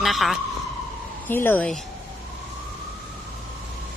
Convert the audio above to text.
นะคะ นี่เลย